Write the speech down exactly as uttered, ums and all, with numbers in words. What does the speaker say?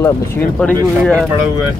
Machine पड़ी हुई है। पड़ा हुआ है।